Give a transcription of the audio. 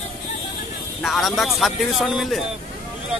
না, Arambagh sub division মিলে।